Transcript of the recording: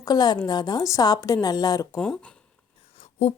இருந்தால் தான் சாப்பிட நல்லாயிருக்கும்.